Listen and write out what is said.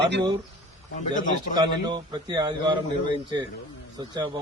Armoor journalist కాలనీలో ప్రతి ఆదివారం నిర్వహించే స్వచ్ఛ.